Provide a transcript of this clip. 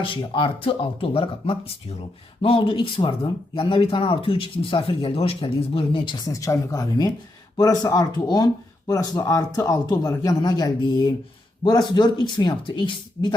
Karşıya artı 6 olarak atmak istiyorum. Ne oldu? X vardı. Yanına bir tane artı 3x misafir geldi. Hoş geldiniz. Buyurun, ne içersiniz? Çay mı kahve mi? Burası artı 10. Burası da artı 6 olarak yanına geldi. Burası 4x mi yaptı? X bir